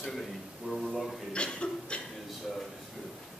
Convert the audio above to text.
Proximity where we're located is good.